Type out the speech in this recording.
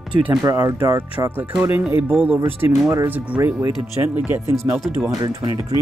To temper our dark chocolate coating, a bowl over steaming water is a great way to gently get things melted to 120 degrees.